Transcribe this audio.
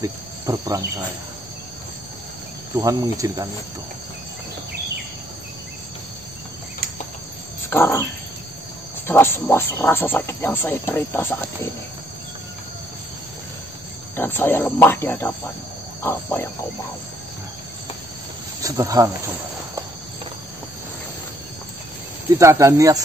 Berperang saya. Tuhan mengizinkan itu. Sekarang, setelah semua rasa sakit yang saya derita saat ini, dan saya lemah di hadapanmu, apa yang kau mau? Sederhana, coba. Tidak ada niat.